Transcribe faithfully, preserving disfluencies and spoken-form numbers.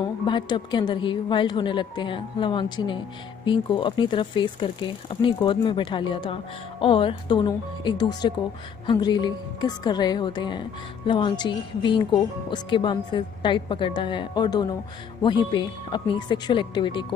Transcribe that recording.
Bath tub के अंदर ही wild होने लगते हैं। लवांगची ने विंग को अपनी तरफ फेस करके अपनी गोद में बैठा लिया था और दोनों एक दूसरे को हंगरीली किस कर रहे होते हैं। लवांगची विंग को उसके बम से टाइट पकड़ता है और दोनों वहीं पे अपनी सेक्सुअल एक्टिविटी को।